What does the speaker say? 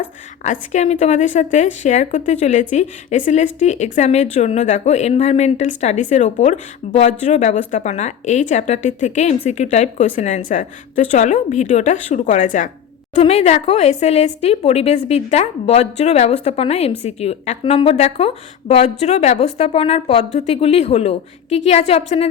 আজকে আমি তোমাদের সাথে শেয়ার করতে চলেছি এসএলএসটি এক্সামের জন্য দেখো এনভায়রনমেন্টাল স্টাডিজের ওপর বর্জ্য ব্যবস্থাপনা এই চ্যাপ্টারটির থেকে MCQ type question answer. তো চলো ভিডিওটা শুরু করা যাক। প্রথমেই দেখো এসএলএসটি পরিবেশবিদ্যা বর্জ্য ব্যবস্থাপনা এমসিকিউ। 1 নম্বর দেখো, বর্জ্য ব্যবস্থাপনার পদ্ধতিগুলি হলো কি কি আছে অপশানে।